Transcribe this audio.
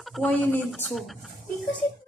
Why you need to? Because it